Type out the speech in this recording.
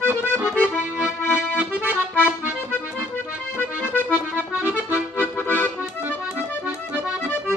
(no speech)